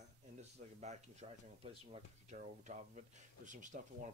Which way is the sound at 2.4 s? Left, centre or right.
Centre.